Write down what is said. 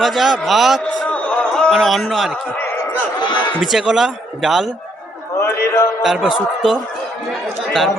ভাজা, ভাত, মানে অন্ন আর কি, বিচে কলা, ডাল, তারপর শুক্তো, তারপর।